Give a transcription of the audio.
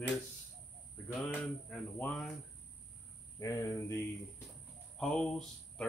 This, the gun and the wand and the hose,